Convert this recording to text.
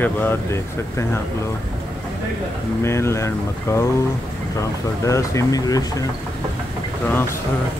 के बाद देख सकते हैं आप लोग mainland Macau transfer desk, immigration transfer।